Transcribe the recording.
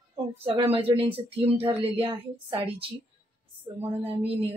सगळ्या मैत्रिणींची थीम ठरलेली आहे साडीची, सो म्हणून आम्ही.